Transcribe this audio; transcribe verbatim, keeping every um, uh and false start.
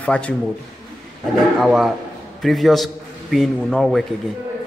Factory mode, and then our previous pin will not work again.